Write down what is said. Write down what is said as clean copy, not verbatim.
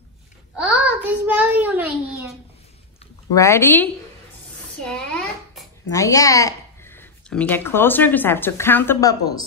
Oh, there's belly on my hand. Ready? Set. Not yet. Let me get closer because I have to count the bubbles.